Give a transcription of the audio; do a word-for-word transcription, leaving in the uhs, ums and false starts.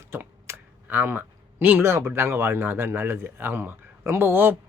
அர்த்தம். ஆமாம், நீங்களும் அப்படி தாங்க வாழணும், அதான் நல்லது. ஆமாம், ரொம்ப ஓ.